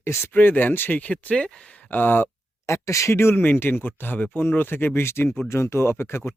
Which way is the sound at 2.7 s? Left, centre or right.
Left.